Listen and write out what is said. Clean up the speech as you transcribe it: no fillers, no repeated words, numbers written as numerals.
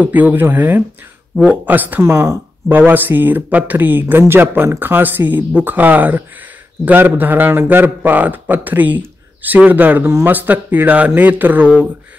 उपयोग जो है वो अस्थमा, बवासीर, पथरी, गंजापन, खांसी, बुखार, गर्भधारण, गर्भपात, पथरी, सिर दर्द, मस्तक पीड़ा, नेत्र रोग,